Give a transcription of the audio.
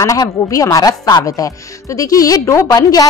है वो भी हमारा साबित है। तो देखिए ये डो बन गया।